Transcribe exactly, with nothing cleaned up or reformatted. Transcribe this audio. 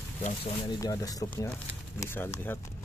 Kelangsungannya ini dia ada struknya, bisa dilihat.